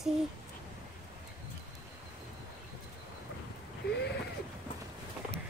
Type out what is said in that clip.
See.